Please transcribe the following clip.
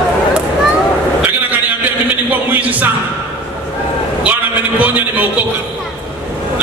Lakini akaniambia, mimi nilikuwa mwizi sana, Bwana ameniponya, nimeokoka.